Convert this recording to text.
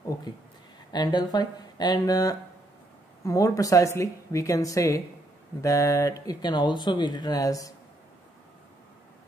Okay, and del phi, and more precisely we can say that it can also be written as